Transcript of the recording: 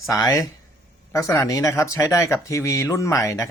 สาย ลักษณะนี้นะครับใช้ได้กับทีวีรุ่นใหม่นะ